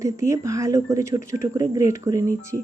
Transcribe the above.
দিয়ে ভালো করে ছোট ছোট করে গ্রেট করে নিচ্ছি।